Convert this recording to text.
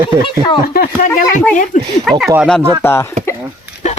เพิ่นกำลังคิด เอาก่อนนั่นซะตา